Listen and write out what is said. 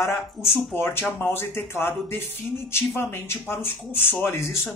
O suporte a mouse e teclado definitivamente para os consoles. Isso é